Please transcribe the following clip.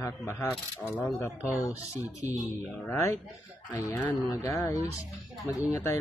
Bahak, Olongapo City. Alright? Ayan mga guys, mag-ingat tayo.